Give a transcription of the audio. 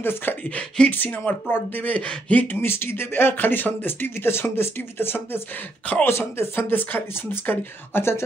Sandeshkhali hit সিনেমার plot দেবে, hit মিষ্টি দেবে, খালি সন্দেশ, টিভিতে সন্দেশ, টিভিতে সন্দেশ, খাও সন্দেশ, সন্দেশ খালি, সন্দেশ খালি। আচ্ছা আচ্ছা।